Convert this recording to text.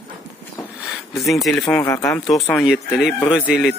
Bizning telefon raqam 97 150.